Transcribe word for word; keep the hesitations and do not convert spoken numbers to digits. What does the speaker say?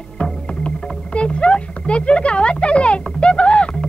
देसरूड, देसरूड गावात चाललंय ते पहा.